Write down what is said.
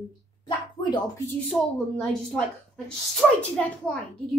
Black Widow, because you saw them, they just like went straight to their prey. Did you?